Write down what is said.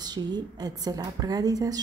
Shi, e cila përgatitet.